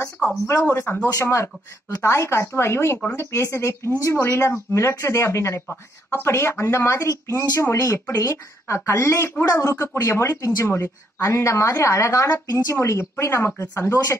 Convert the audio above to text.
மனசுக்கு அவ்வளவு ஒரு சந்தோஷமா இருக்கும். ஒரு தாய் கத்துவா, ஐயோ என் குழந்தை பேசுதே, பிஞ்சு மொழியில மிளற்றுதே அப்படின்னு நினைப்பான். அப்படி அந்த மாதிரி பிஞ்சு மொழி எப்படி கல்லை கூட உருக்கக்கூடிய மொழி பிஞ்சு மொழி. அந்த மாதிரி அழகான பிஞ்சு மொழி எப்படி நமக்கு சந்தோஷ.